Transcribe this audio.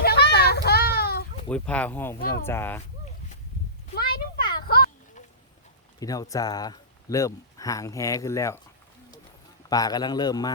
อุ้ย ฟ้าฮ้องพี่น้องจ๋า ไม่ต้องป่าข้อ พี่น้องจ๋า เริ่มหางแหขึ้นแล้ว ปลากำลังเริ่มมา